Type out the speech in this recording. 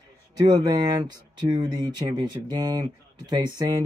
to advance to the championship game to face San